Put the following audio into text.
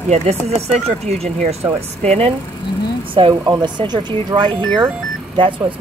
Yeah, this is a centrifuge in here, so it's spinning. So on the centrifuge right here, that's what's